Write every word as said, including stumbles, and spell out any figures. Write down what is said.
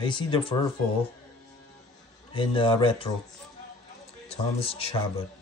I see the purple in uh, retro. Thomas Chabot.